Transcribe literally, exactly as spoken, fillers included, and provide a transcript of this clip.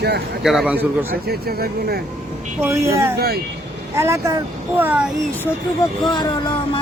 কেডা ভাঙচুর করছে? ওই আহ, এলাকার প- ই শত্রুপক্ষ আর হলো।